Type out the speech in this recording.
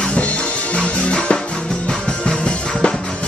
(no speech)